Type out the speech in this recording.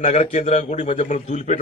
నగర కేంద్రాన్ని కూడా ఈ మధ్య మనం ధూల్పేట.